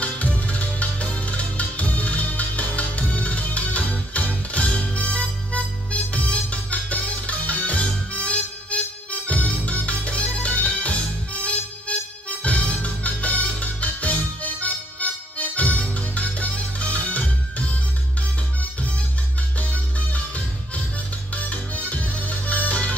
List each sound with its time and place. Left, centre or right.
0.0 s music: left
12.4 s music: left
19.7 s music: left